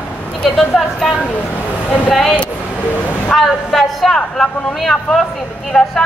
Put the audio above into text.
I que tots els canvis, entre ells el deixar l'economia fòssil i deixar